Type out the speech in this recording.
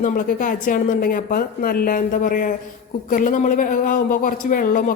നമ്മളൊക്കെ കാച്ചുകയാണെന്നുണ്ടെങ്കിൽ അപ്പം നല്ല എന്താ പറയുക, കുക്കറിൽ നമ്മൾ ആകുമ്പോൾ കുറച്ച് വെള്ളം.